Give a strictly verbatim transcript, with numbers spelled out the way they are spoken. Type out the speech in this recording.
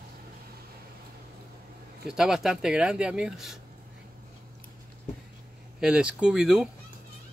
Que está bastante grande, amigos. El Scooby-Doo.